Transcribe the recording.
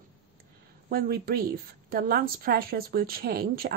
When we breathe, the lungs pressures will change.